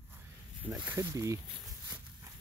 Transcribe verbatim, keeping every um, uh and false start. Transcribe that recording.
And that could be